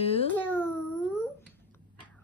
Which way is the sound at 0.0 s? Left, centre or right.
Centre.